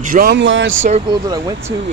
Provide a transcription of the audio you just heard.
Drumline circle that I went to.